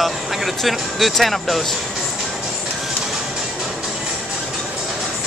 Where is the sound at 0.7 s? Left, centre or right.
Centre.